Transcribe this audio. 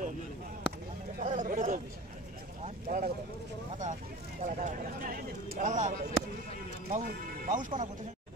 বাবু।